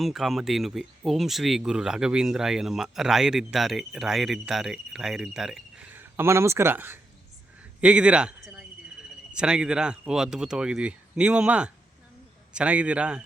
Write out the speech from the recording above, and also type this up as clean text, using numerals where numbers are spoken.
ಕಾಮಧೇನುವೆ. ಓಂ ಶ್ರೀ ಗುರು ರಾಘವೇಂದ್ರಾಯ ನಮಃ. ರಾಯರಿದ್ದಾರೆ, ರಾಯರಿದ್ದಾರೆ, ರಾಯರಿದ್ದಾರೆ. ಅಮ್ಮ ನಮಸ್ಕಾರ, ಹೇಗಿದ್ದೀರಾ? ಚೆನ್ನಾಗಿದ್ದೀರಾ? ಓ, ಅದ್ಭುತವಾಗಿದ್ದೀವಿ. ನೀವಮ್ಮ ಚೆನ್ನಾಗಿದ್ದೀರಾ?